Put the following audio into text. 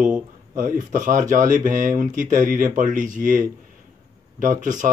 इफ्तिखार जालिब हैं, उनकी तहरीरें पढ़ लीजिए। डॉक्टर।